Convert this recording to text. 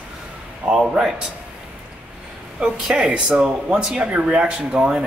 All right. Okay, so once you have your reaction going